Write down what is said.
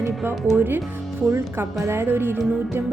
ഞാനിപ്പോൾ ഒരു full cup, അതായത് ഒരു 250